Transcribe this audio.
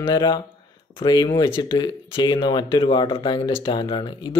1.5 frame വെച്ചിട്ട് ചെയ്യുന്ന മറ്റൊരു വാട്ടർ ടാങ്കിന്റെ സ്റ്റാൻഡാണ്. ഇത്.